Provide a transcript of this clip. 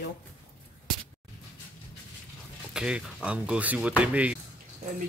Okay, I'm gonna see what they made. Let me.